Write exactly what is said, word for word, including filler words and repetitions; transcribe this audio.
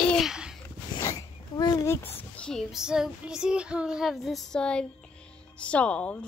Yeah. Rubik's Cube. So you see how I have this side solved.